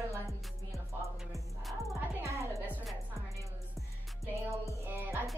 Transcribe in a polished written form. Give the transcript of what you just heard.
In life is just being a follower and be like, oh, I think I had a best friend at the time. Her name was Naomi, and I think.